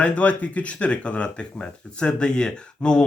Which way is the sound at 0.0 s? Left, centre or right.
Left.